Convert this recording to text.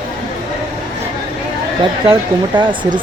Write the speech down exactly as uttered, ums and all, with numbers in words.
Bhatkal, Kumta, Sirsi.